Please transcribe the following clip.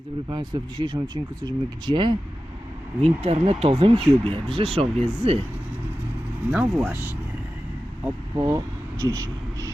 Dobry Państwo, w dzisiejszym odcinku jesteśmy gdzie? W internetowym Cubie w Rzeszowie z, no właśnie, Oppo 10.